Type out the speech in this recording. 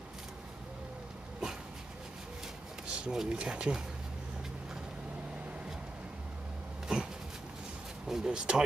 This is what we're catching. All those tight.